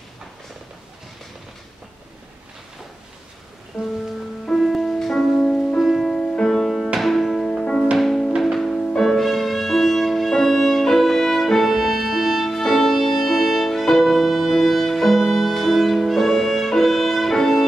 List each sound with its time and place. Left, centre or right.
4.6 s music: centre
8.4 s violin: centre